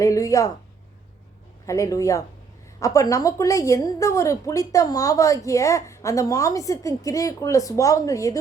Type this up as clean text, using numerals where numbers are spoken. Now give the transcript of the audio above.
ஹல்லேலூயா, ஹல்லேலூயா. அப்போ நமக்குள்ள எந்த ஒரு புளித்த மாவாகிய அந்த மாமிசத்தின் கிரியைக்குள்ள சுபாவங்கள் எது.